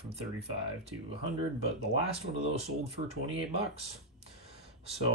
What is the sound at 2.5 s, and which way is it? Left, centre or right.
Speech, centre.